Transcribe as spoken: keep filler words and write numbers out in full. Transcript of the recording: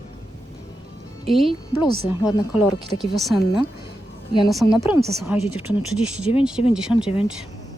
I bluzy, ładne kolorki, takie wiosenne. I one są na promce, słuchajcie, dziewczyny, trzydzieści dziewięć dziewięćdziesiąt dziewięć.